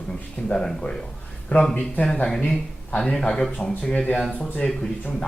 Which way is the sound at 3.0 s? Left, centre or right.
Centre.